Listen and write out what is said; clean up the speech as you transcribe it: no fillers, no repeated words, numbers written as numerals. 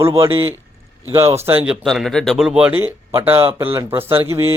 Double బాడీగా వస్తాయని చెప్తున్నానండి. అంటే డబుల్ బాడీ పటా పిల్లలండి. ప్రస్తుతానికి ఇవి.